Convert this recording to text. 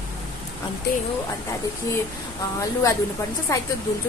अनि त्यही हो। अनि त्यहाँदेखि लुगा धुनुपर्ने छ, सायद त्यो धुन्छु।